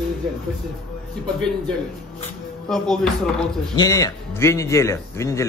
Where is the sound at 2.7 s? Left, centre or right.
Centre.